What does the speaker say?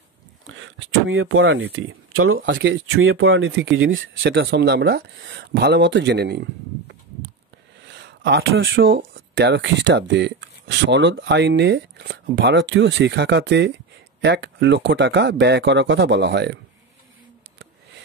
চুঁইয়ে পড়া নীতি। চলো আজকে চুঁইয়ে পড়া নীতি কী জিনিস সেটা সম্বন্ধে আমরা ভালো মতো জেনে নিই। 1813 খ্রিস্টাব্দে সনদ আইনে ভারতীয় শিক্ষাখাতে 1 লক্ষ টাকা ব্যয় করার কথা বলা হয়।